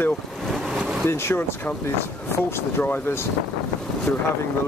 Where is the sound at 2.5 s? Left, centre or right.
Left.